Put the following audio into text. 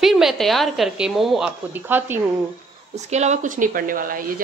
फिर मैं तैयार करके मोमो आपको दिखाती हूँ। उसके अलावा कुछ नहीं पड़ने वाला है। ये।